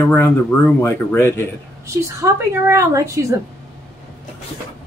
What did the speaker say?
Around the room like a redhead. She's hopping around like she's a...